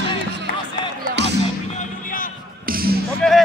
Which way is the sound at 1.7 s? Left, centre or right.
Left.